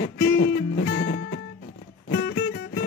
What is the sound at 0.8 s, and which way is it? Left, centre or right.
Music, left.